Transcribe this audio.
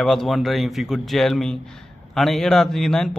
I was wondering if you could tell me. هاڻي اهڙا ٿيندا آهن.